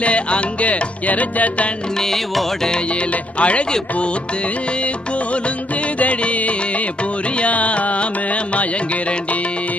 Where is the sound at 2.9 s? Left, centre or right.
Left.